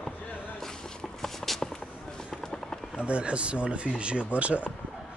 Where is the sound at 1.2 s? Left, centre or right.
Centre.